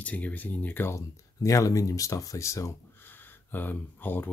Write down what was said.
Everything in your garden. And the aluminium stuff they sell, hardware.